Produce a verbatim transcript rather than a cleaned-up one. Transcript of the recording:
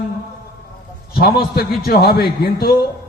সমস্ত কিছু হবে, কিন্তু।